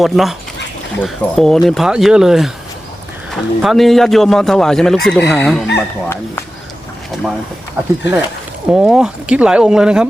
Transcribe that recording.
สถ์เนาะ โบสถ์ก่อน โอ้นี่พระเยอะเลย พระนี่ญาติโยมมาถวายใช่ไหมลูกศิษย์ลูกหา โยมมาถวาย ประมาณอาทิตย์ที่แล้ว โอ้คิดหลายองค์เลยนะครับ